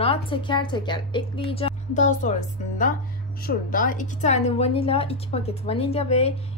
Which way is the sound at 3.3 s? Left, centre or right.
Left.